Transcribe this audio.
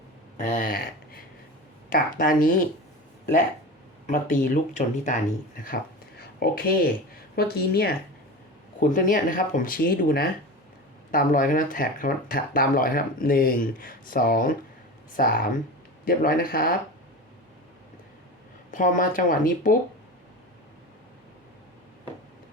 กักตานี้ และ มาตีลูกจนที่ตานี้นะครับ โอเค เมื่อกี้เนี่ย ขุนตัวเนี้ยนะครับ ผมชี้ให้ดูนะ ตามรอยครับแท็กครับตามรอยครับ1 2 3เรียบร้อยนะครับ พอมาจังหวะนี้ปุ๊บ